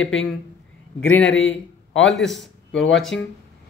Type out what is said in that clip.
Greenery, all this you are watching.